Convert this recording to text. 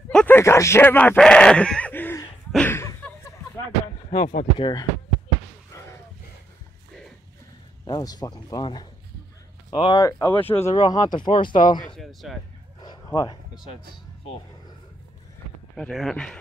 I think I shit my pants! I don't fucking care. That was fucking fun. Alright, I wish it was a real haunted forest though. Okay, the other side. What? This side's full. God damn it.